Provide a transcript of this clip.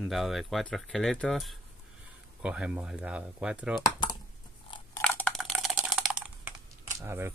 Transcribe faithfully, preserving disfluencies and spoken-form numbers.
Un dado de cuatro esqueletos. Cogemos el dado de cuatro. A ver.